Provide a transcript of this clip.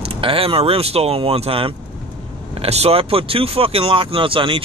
I had my rim stolen one time, so I put two fucking lock nuts on each.